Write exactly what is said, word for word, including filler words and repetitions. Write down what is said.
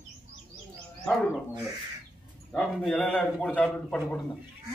சாப்பிடு சாப்பிட்டு இலையெல்லாம் எடுத்து போட்டு சாப்பிட்டுட்டு பட்டு பட்டுன்னு.